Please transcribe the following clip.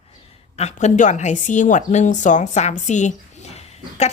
อ่ะ เพิ่นย้อนให้สี่งวด หนึ่ง สอง สาม สี่ กะ